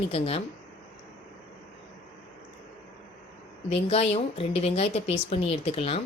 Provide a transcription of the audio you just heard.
பண்ணிக்கோங்க. வெங்காயம் 2 வெங்காயத்தை பேஸ்ட் பண்ணி எடுத்துக்கலாம்.